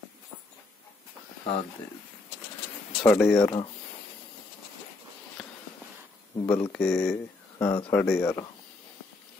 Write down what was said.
हाँ, 11:30, बल्कि हाँ 11:30।